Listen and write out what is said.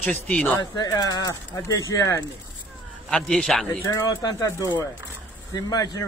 Cestino? A 10 anni. A 10 anni. E sono 82. Si immagina.